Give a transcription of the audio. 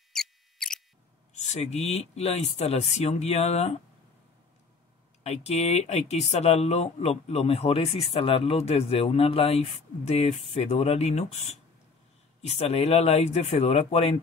Seguí la instalación guiada. Hay que instalarlo, lo mejor es instalarlo desde una live de Fedora Linux. Instalé la live de Fedora 40.